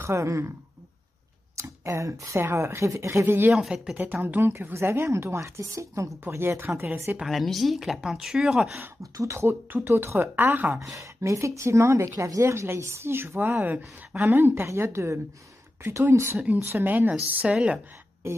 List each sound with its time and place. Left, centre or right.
0.0 s speech: right
1.6 s speech: right
3.5 s speech: centre
4.0 s a woman's voice: right
6.2 s a woman's voice: right
7.2 s speech: centre
9.0 s a woman's voice: right
10.8 s a woman's voice: right; by 17.7 s centre
18.2 s a woman's voice: right